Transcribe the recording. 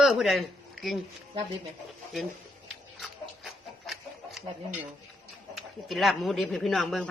อผู้ใดกิน ลาบดิบไหม กิน ลาบเหนียว กินลาบหมูดิบให้พี่น้องเบิ่ง